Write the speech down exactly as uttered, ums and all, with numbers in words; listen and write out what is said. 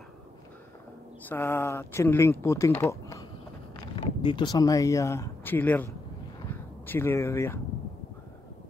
Sa chain link footing po dito sa may uh, chiller chiller area.